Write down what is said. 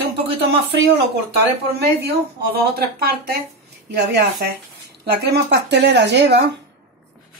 Un poquito más frío, lo cortaré por medio o dos o tres partes y la voy a hacer. La crema pastelera lleva.